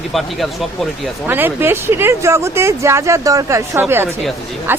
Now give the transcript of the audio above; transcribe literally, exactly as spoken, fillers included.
Batik আছে, সব quality আছে, অনেক মানে quality। বেডশিটের জগতে যা যা দরকার সবই আছে। Quality আছে, জি। আচ্ছা।